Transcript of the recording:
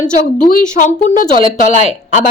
চক 2 সম্পূর্ণ জলের তলায়। আবার।